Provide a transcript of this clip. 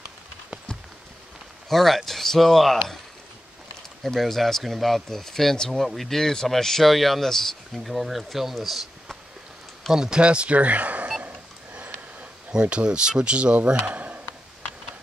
All right, so everybody was asking about the fence and what we do, so I'm gonna show you on this. You can come over here and film this on the tester. Wait till it switches over.